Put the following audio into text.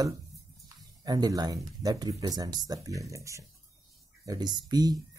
And a line that represents the PN junction, that is P.